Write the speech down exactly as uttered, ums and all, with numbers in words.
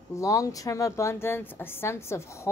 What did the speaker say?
long-term abundance, a sense of